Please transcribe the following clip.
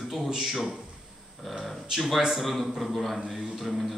Для того, щоб чи весь ринок прибирання і утримання.